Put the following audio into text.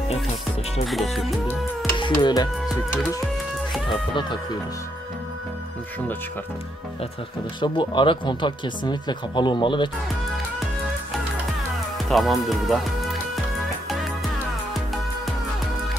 Evet arkadaşlar, bu da söküldü. Şöyle söküyoruz. Şu tarafa da takıyoruz. Şimdi şunu da çıkartalım. Evet arkadaşlar, bu ara kontak kesinlikle kapalı olmalı ve tamamdır bu da.